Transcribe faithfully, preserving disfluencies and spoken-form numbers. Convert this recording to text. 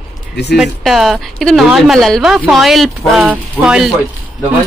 This is but ಇದು normal ಅಲ್ವಾ? Foil foil. The one.